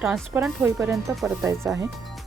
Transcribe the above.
Transparent होईपर्यंत परतायचा आहे.